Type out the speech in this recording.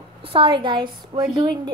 Sorry guys, we're doing.